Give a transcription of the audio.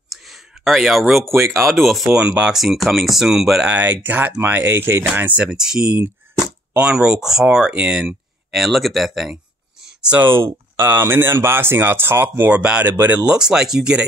All right, y'all, real quick, I'll do a full unboxing coming soon, but I got my AK917 Onroad car in, and look at that thing. So in the unboxing, I'll talk more about it, but it looks like you get a